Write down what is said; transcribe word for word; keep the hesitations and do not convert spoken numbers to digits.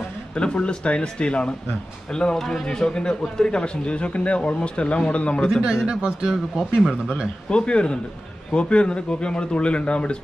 ഇതെല്ലാം full stainless സ്റ്റീലാണ്. എല്ലാം നമുക്ക് ജിഷോക്കിന്റെ ഒത്തിരി കളക്ഷൻ, ജിഷോക്കിന്റെ ഓൾമോസ്റ്റ് എല്ലാ മോഡലും നമ്മുടെ ഇതിന്റെ ഇതിന്റെ ഫസ്റ്റ് കോപ്പിയും വരുന്നുണ്ടല്ലേ? കോപ്പി വരുന്നുണ്ട്, കോപ്പി വരുന്നുണ്ട്. കോപ്പി നമ്മുടെ ഉള്ളിലുണ്ടാകുമ്പോൾ.